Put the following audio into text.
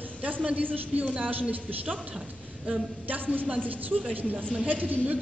Dass man diese Spionage nicht gestoppt hat, das muss man sich zurechnen lassen. Man hätte die Möglichkeit,